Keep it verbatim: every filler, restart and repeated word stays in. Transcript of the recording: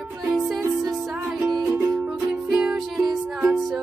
Place in society, real confusion is not so.